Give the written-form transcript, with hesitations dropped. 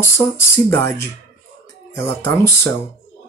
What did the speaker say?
Nossa cidade, ela está no céu.